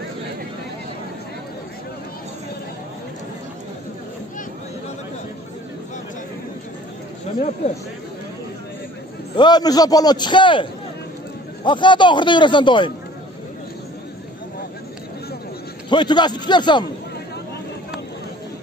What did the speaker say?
Ishlamayapti. Ey Mirzo polvon, chiq! Faqat oxirida yurasan doim. To'y tugashini kutyapsanmi?